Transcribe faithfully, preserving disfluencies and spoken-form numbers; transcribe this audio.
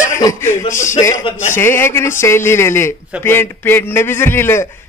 शे शे आहे की नाही, शे लिहिलेले पेंट पेंट न बी जर लिहिलं.